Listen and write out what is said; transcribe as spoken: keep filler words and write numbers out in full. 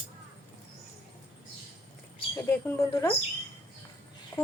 দেখুন বন্ধুরা।